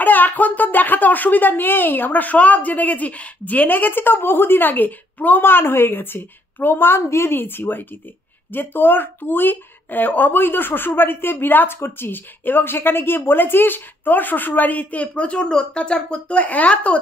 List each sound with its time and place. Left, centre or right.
0.0 s speech: left